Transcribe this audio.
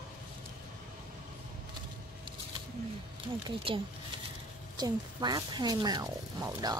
Hai cây trân trân Pháp hai màu, màu đỏ.